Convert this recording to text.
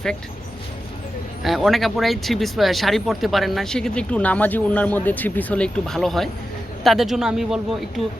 Perfect. অনেক আপুরাই three piece sari পরতে পারেন না, সেক্ষেত্রে একটু নামাজি ওড়নার মধ্যে থ্রি পিস হলে একটু ভালো হয়। তাদের জন্য আমি বলবো একটু।